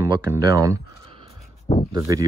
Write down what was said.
Looking down, the video.